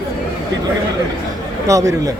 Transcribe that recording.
ആ, വരില്ലേ?